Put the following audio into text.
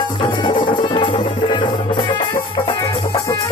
(no speech)